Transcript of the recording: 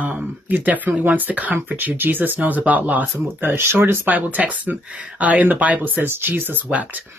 He definitely wants to comfort you. Jesus knows about loss. And the shortest Bible text in the Bible says Jesus wept.